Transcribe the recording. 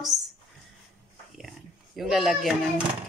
Yan. Yung lalagyan ng